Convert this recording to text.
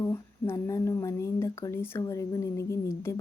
ನನ್ನನ್ನು ಮನೆಯಿಂದ ಕಳುಹಿಸೋವರೆಗೂ ನಿನಗೆ ನಿದ್ದೆ.